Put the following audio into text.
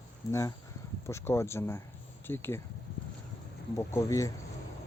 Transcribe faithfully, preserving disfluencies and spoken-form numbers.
Не пошкоджене, тільки бокові.